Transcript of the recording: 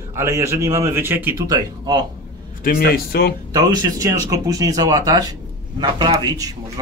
Ale jeżeli mamy wycieki tutaj, o, w tym miejscu, to już jest ciężko później załatać, naprawić, można.